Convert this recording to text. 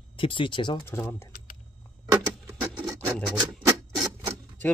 딥 스위치에서 조정하면 됩니다. 그럼 되고, 지금.